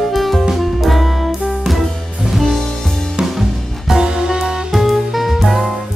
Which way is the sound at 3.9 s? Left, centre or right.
Centre.